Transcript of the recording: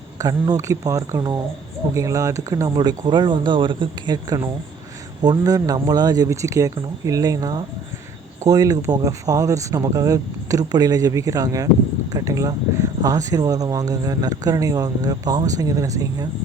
கண் நோக்கி பார்க்கணும். ஓகேங்களா? அதுக்கு நம்மளுடைய குரல் வந்து அவருக்கு கேட்கணும். ஒன்று நம்மளாக ஜெபிச்சு கேட்கணும், இல்லைன்னா கோயிலுக்கு போங்க. ஃபாதர்ஸ் நமக்காக திருப்பலியில் ஜெபிக்கிறாங்க, கரெக்டுங்களா? ஆசீர்வாதம் வாங்குங்க, நற்கருணை வாங்குங்க, பாவ சங்கீதனம் செய்யுங்க.